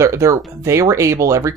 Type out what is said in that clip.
They were able every